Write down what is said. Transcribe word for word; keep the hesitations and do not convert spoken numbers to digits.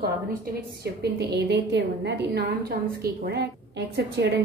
Cognitivist చెప్పింది ఏదైతే ఉందో అది నోమ్ చామ్స్కీ కూడా యాక్సెప్ట్ చేయడం.